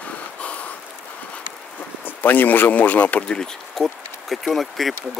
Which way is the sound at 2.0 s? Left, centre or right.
Left.